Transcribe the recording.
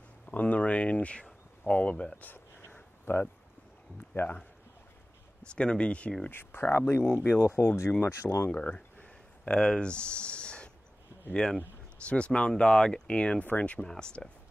On the range, all of it. But yeah, it's gonna be huge. Probably won't be able to hold you much longer as, again, Swiss Mountain Dog and French Mastiff.